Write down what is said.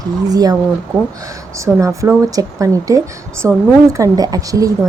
ஈஸியாகவும் இருக்கும். ஸோ நான் ஃப்ளோவை செக் பண்ணிவிட்டு, ஸோ நூல் கண்டு ஆக்சுவலி இது.